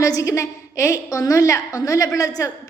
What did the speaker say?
ആലോചിക്കുന്നേ? ഏയ് ഒന്നുമില്ല, ഒന്നുമില്ല പിള്ളച്ച.